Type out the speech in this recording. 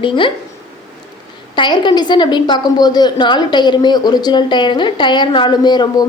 வண்டிங்க. Tyre condition அப்படின்னு பார்க்கும்போது நாலு டயருமே ஒரிஜினல் டயருங்க. டயர் நாலுமே ரொம்பவும்.